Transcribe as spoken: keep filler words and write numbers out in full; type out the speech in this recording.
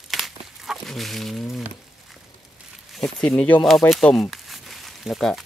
เห็ดสินนิยมเอาไปต้ม แล้วก็